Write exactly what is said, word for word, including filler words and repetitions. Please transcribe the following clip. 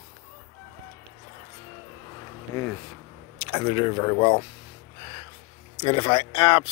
Mm. And they're doing very well. And if I absolutely